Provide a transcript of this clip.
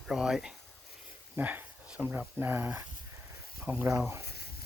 ร้อย นะสำหรับนา ของเรา